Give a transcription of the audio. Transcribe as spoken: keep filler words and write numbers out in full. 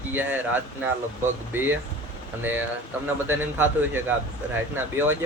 ગયા છે રાતના લગભગ બે, અને તમને બધાને એમ થતું હશે કે આ રાતના બે વાગે.